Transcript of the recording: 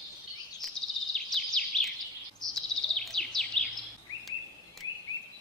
(no speech)